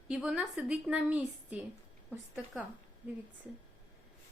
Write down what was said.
І вона сидить на місці. Ось така, дивіться.